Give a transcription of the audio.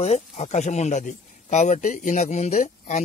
అవకాశం ఉండదు. కాబట్టి ఈనకు ముందే.